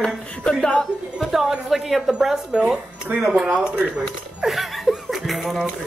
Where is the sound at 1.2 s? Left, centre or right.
Centre.